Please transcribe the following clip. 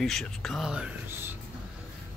T-shirts, colors.